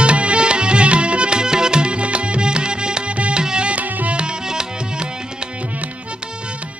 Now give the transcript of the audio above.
(no speech)